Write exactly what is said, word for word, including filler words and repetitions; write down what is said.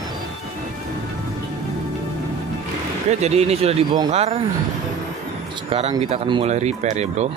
Oke, jadi ini sudah dibongkar. Sekarang kita akan mulai repair ya bro.